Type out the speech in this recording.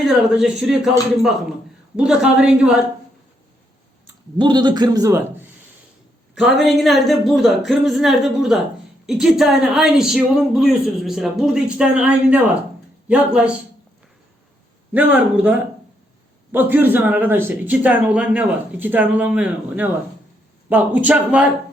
Nedir arkadaşlar? Şuraya kaldırayım bakın. Burada kahverengi var. Burada da kırmızı var. Kahverengi nerede? Burada. Kırmızı nerede? Burada. İki tane aynı şey olun buluyorsunuz mesela. Burada iki tane aynı ne var? Yaklaş. Ne var burada? Bakıyoruz hemen arkadaşlar. İki tane olan ne var? İki tane olan ne var? Bak uçak var.